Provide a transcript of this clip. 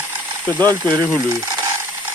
Педалькою регулюю.